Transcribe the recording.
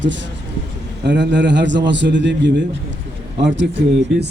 Erenlere her zaman söylediğim gibi artık biz